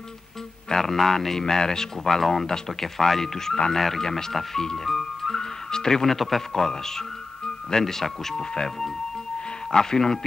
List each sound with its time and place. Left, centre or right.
0.7 s a man's voice: centre
4.9 s music: centre
6.0 s a man's voice: centre
9.7 s speech: left